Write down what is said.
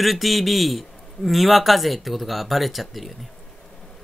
ル TV にわか勢ってことがバレちゃってるよね。